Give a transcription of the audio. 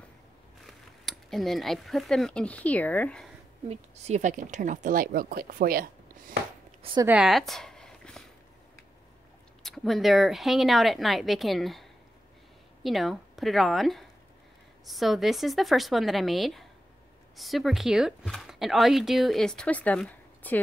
And then I put them in here. Let me see if I can turn off the light real quick for you. So that when they're hanging out at night, they can, you know, put it on. So this is the first one that I made. Super cute. And all you do is twist them to